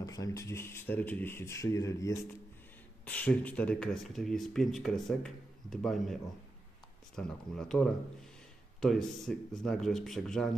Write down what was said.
Przynajmniej 34, 33, jeżeli jest 3, 4 kreski. To jest 5 kresek. Dbajmy o stan akumulatora. To jest znak, że jest przegrzanie.